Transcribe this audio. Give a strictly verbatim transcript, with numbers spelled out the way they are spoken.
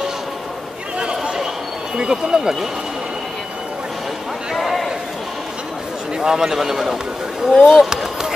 그럼 이거 끝난 거 아니에요? 아, 맞네 맞네 맞네. 오케이, 오케이. 오.